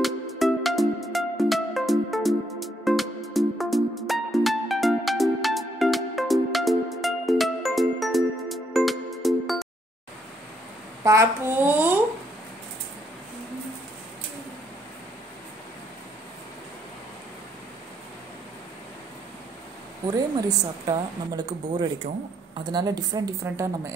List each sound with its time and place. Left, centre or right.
0.0 s music: centre
11.1 s speech: centre
20.1 s speech: centre